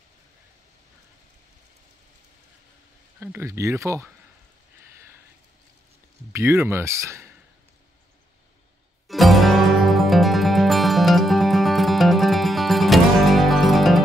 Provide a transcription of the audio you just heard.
Aren't those beautiful? Beautimus.